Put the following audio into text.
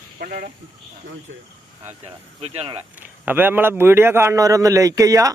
അപ്പോൾ നമ്മളെ video കാണുന്നവരൊന്ന് like ചെയ്യുക.